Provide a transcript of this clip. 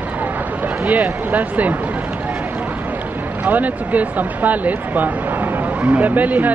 Yeah, that's it. I wanted to get some pallets, but they barely had.